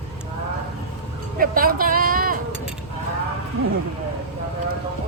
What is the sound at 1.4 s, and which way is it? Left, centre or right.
Speech, right.